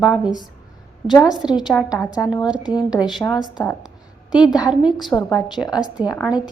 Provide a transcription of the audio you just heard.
22. ज्या स्त्रीच्या टाचांवर तीन रेषा असतात ती धार्मिक स्वरूपाची असते आणि.